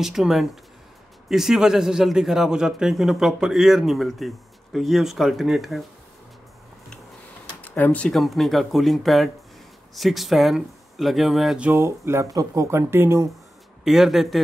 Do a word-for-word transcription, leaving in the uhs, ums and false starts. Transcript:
Instrument इसी वजह से जल्दी ख़राब हो जाते हैं कि उन्हें प्रॉपर एयर नहीं मिलती, तो ये उसका अल्टरनेट है। एमसी कंपनी का cooling pad, six fan लगे हुए हैं जो लैपटॉप को कंटिन्यू एयर देते।